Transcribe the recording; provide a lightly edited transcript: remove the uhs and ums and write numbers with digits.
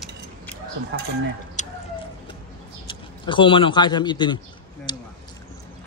ສົມຄັກສົມແນ່. ໄອ້ໂຄ້ງມາໜອງຄາຍເທື່ອທຳອິດຕິນີ້. ແມ່ນວ່າ.